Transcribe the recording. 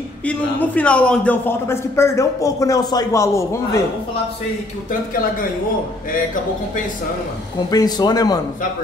E no final, lá onde deu falta, parece que perdeu um pouco, né? Ou só igualou? Vamos ver. Eu vou falar pra vocês que o tanto que ela ganhou, acabou compensando, mano. Compensou, né, mano? Sabe por